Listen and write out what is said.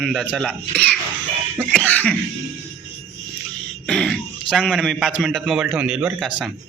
चला. सांग म्हणा, मी 5 मिनिटात मोबाईल ठेवून देईल बरं का, सांग.